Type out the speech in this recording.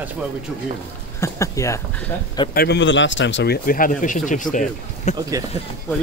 That's why we took you. Yeah. I remember the last time, so we had a fish and chips there. Okay. Well,